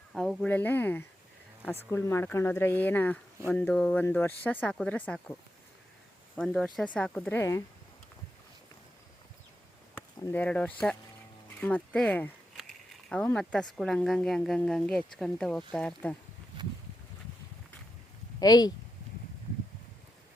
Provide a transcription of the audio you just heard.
ಅವುಗಳಲ್ಲೇ ಹಸ್ಗಳು ಮಾಡ್ಕೊಂಡೋದ್ರೆ ಏನ ಒಂದು ಒಂದು ವರ್ಷ ಸಾಕಿದ್ರೆ ಸಾಕು. ಒಂದು ವರ್ಷ ಸಾಕಿದ್ರೆ ಒಂದೆರಡು ವರ್ಷ ಮತ್ತೆ ಅವು ಮತ್ತೆ ಹಸ್ಗಳು ಹಂಗಂಗೆ ಹಂಗಂಗೆ ಹಂಗೆ ಹೆಚ್ಕೊಂತ ಹೋಗ್ತಾ ಇರ್ತವೆ. ಏಯ್.